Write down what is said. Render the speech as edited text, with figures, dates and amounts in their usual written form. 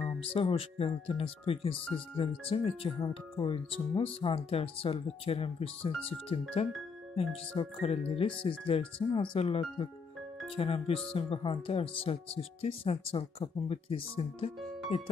Kanalımıza hoş geldiniz. Bugün sizler için iki harika oyuncumuz Hande Erçel ve Kerem Bürsin çiftinden en güzel kareleri sizler için hazırladık. Kerem Bürsin ve Hande Erçel çifti Sen Çal Kapımı dizisinde Eda